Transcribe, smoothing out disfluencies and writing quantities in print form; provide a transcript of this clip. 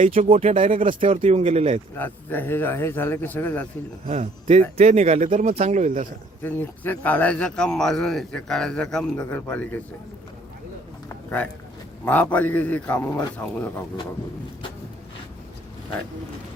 गाईचे गोठे डायरेक्ट रस्त्यावरती येऊन गेलेले आहेत. आता हे हे झालं की सगळं जातील ना. हां, ते ते निघाले तर मग चांगलं होईल तसं. ते काढायचं काम माझं नाही, ते काढायचं काम नगरपालिकेचं आहे. काय महापालिकेची कामं मला सांगू नका कृपा करून. काय.